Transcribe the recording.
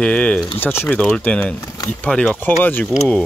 이게 2차 추비 넣을 때는 이파리가 커가지고.